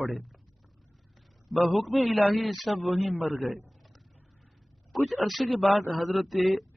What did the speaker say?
पड़े। बहुक्म इलाही सब वहीं मर गए। कुछ अरसे के बाद हजरत।